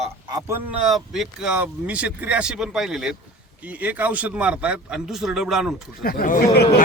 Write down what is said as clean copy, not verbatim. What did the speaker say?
आपण एक मी शेतकरी असे पण पाहिलेले आहेत की एक औषध मारतायत आणि दुसरं डबडं आणून ठेवतात.